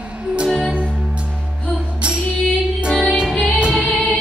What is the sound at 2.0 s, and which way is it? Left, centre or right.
Music, right.